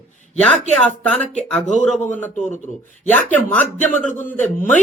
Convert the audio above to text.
ಯಾಕೆ ಆ ಸ್ಥಾನಕ್ಕೆ ಅಗೌರವವನ್ನ ತೋರಿದ್ರು? ಯಾಕೆ ಮಾಧ್ಯಮಗಳ ಮುಂದೆ ಮೈ